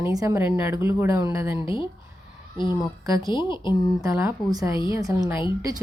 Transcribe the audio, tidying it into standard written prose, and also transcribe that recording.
కనీసం 2 అడుగులు కూడా ఉండదండి ఈ మొక్కకి, ఇంతలా పూసాయి. అసలు నైట్.